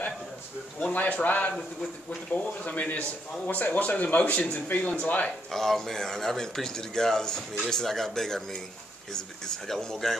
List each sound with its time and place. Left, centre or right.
0.9 s speech: left
5.5 s a man's voice: centre